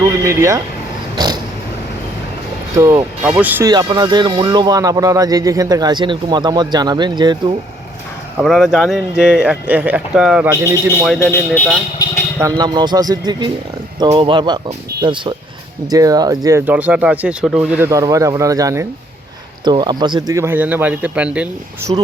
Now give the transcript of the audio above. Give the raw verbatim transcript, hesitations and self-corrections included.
Media. তো অবশ্যই আপনাদের মূল্যবান, আপনারা যে যেখান থেকে আছেন একটু মতামত জানাবেন। যেহেতু আপনারা জানেন যে এক- এক- একটা রাজনীতির ময়দানের নেতা, তার নাম নওশাদ সিদ্দিকী। তো বাবা তার স- যে যে জলসাটা আছে ছোটো হুজুরের দরবারে, আপনারা জানেন। তো আব্বাস সিদ্দিকী ভাইজানের বাড়িতে প্যান্ডেল শুরু।